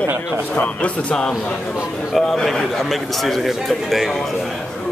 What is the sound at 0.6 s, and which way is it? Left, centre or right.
Speech, centre.